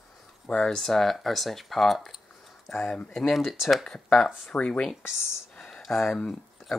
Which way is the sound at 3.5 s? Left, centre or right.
Centre.